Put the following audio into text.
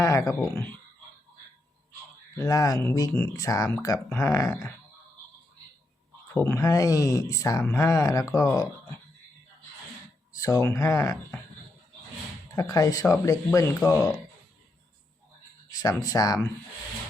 5ครับผม ล่างวิ่ง3กับ5ผมให้35แล้วก็25ถ้าใครชอบเลขเบิ้ลก็33